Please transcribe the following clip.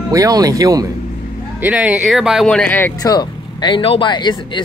We only human. It ain't everybody want to act tough. Ain't nobody. It's.